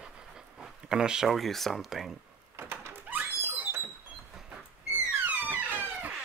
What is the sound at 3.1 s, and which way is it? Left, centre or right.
Thunk, right.